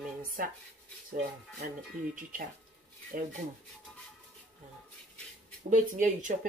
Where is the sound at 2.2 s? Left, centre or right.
Right.